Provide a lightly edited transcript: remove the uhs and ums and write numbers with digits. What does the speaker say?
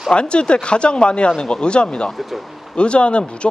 앉을 때 가장 많이 하는 거 의자입니다. 그렇죠. 의자는 무조건.